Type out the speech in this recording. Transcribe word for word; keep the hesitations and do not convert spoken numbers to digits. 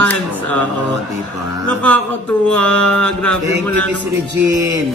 Oo, Oo. Diba? Nakakatuwa. Grabe mula Thank you, Miss Regine.